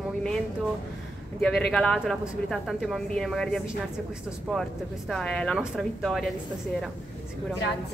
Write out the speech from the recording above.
Movimento, di aver regalato la possibilità a tante bambine magari di avvicinarsi a questo sport. Questa è la nostra vittoria di stasera, sicuramente. Grazie.